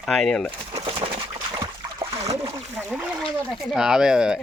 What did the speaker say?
ആ, ഇനിയുണ്ട്. ആ, അതെ അതെ അതെ.